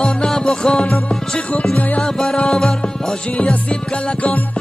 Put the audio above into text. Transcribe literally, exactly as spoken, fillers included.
بخوانم چی خوب میایه برابر حاجی یسیب کلکان.